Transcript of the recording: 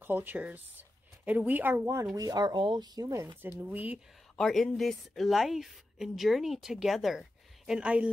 Cultures. And we are one. We are all humans, and we are in this life and journey together. And I